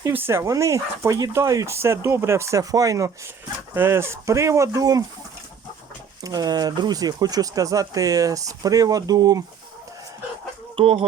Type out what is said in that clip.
І все, вони поїдають, все добре, все файно. З приводу, друзі, хочу сказати, з приводу того,